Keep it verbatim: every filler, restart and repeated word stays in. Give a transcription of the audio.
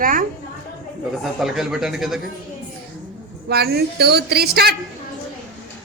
ఒకసారి తలకాయలు పెట్టండి కిందకి. One two three start.